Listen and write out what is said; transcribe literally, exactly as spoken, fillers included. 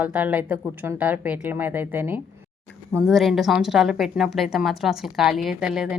వాళ్ళు అయితే కూర్చుంటారు పీటల మీద అయితేని. ముందు రెండు సంవత్సరాలు పెట్టినప్పుడు అయితే మాత్రం అసలు ఖాళీ అయితే లేదండి.